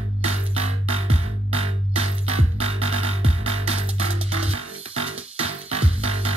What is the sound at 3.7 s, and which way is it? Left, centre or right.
Music, right.